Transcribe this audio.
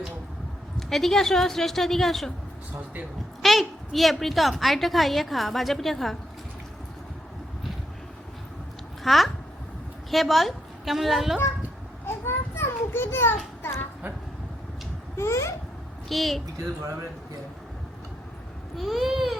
এদিকে আসো শ্রেষ্ঠ, এদিকে আসো। সস দিয়ে। এই ইয়ে প্রীতম, আরেকটা খা, ইয়ে খা, ভাজা পিঠা খা, খা, খেয়ে বল কেমন লাগলো। মুখে দিয়ে। হ্যাঁ। কি? পিঠে তো বরাবর। হুম।